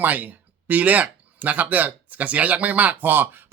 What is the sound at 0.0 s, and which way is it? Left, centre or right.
Speech, right.